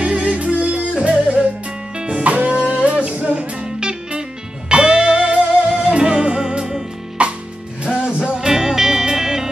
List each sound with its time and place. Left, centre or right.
0.0 s music: right
5.7 s music: centre